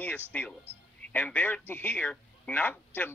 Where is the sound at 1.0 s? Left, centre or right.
Left.